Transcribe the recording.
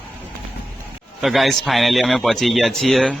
તો guys, finally અમે પહોંચી ગયા છીએ.